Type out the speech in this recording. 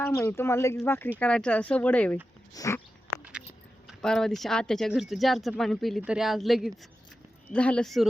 म्हणजे तुम्हाला लगेच भाकरी करायचं सवड आहे होय. परवा दिवशी आत्याच्या घरचं जारचं पाणी पिली तरी आज लगेच झालं सुरू.